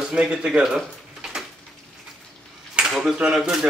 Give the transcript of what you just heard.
Let's make it together. I hope this turned out good.